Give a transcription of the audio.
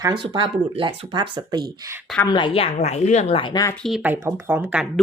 ทั้งสุภาพบุรุษและสุภาพสตรีทำหลายอย่างหลายเรื่องหลายหน้าที่ไปพร้อม ๆ กัน